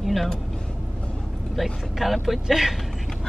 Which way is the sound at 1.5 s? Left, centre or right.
Centre.